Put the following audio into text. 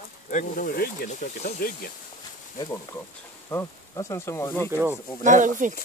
Det går ryggen, dere har ikke tatt ryggen. Det går nok godt. Ja, jeg syns den var likens over Nei, det går fint.